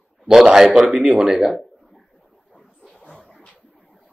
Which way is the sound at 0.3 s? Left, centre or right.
Centre.